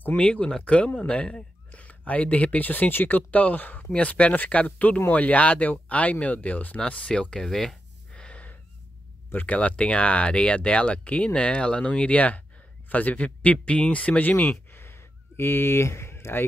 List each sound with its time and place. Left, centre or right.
0.0 s speech: left
8.1 s wheeze: centre
9.3 s speech: left
9.6 s speech: centre
14.7 s a sound: left